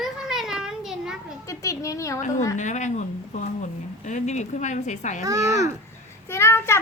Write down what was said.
ข้างในน้ำมันเย็นมากเลย ติดติดเหนียวเหนียวๆตรงนั้น องุ่นนะเป็นองุ่นพวงองุ่นไงเออดิบีบขึ้นมามันใสๆอะไรเงี้ย เจน่าจับ